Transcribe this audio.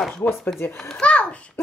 Господи. Фарш.